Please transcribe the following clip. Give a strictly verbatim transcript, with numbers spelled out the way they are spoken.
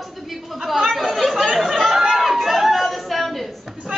To the people of Glasgow. Apparently the sound's not very good. How the sound is.